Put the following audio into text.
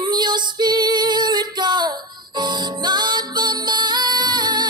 Your spirit, God, not by might.